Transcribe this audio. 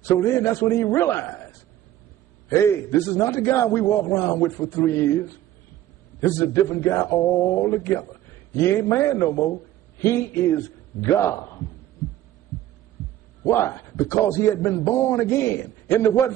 So then that's when he realized, hey, this is not the guy we walk around with for 3 years. This is a different guy altogether. He ain't man no more. He is God. Why? Because he had been born again. Into what?